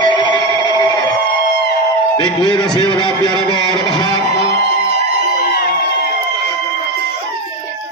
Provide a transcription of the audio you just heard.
ఋగ్వేద సేవదాభ్య నమో నమః.